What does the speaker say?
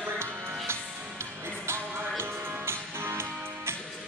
It's alright.